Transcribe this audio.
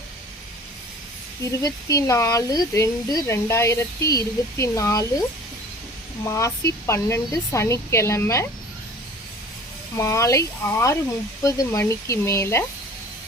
24/2/2024 மாசி 12 சனிக்கிழமை மாலை 6:30 மணிக்கு மேலே.